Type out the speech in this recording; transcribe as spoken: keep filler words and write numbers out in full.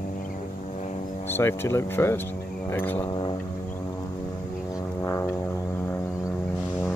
Safety loop first. Excellent.